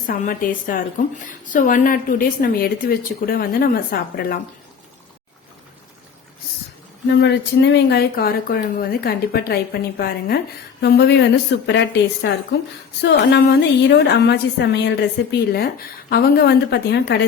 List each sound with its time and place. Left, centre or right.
0.1 s a woman's voice: left
7.1 s speech: left